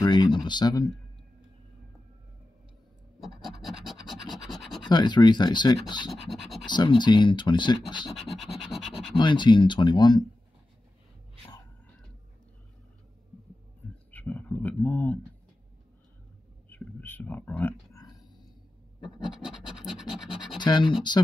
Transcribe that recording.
3, number 7. 33, 36, 17, 26, 19, 21. Just up a little bit more. Just about right. 10, 7.